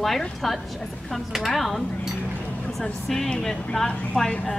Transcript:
Lighter touch as it comes around, because I'm seeing it not quite.